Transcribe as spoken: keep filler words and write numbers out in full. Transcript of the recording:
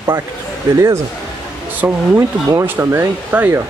Compacto, beleza? São muito bons também. Tá aí, ó.